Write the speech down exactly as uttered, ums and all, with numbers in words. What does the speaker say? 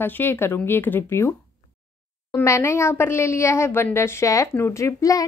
Share करूंगी एक review. तो मैंने यहाँ पर ले लिया है wonder chef nutri blend.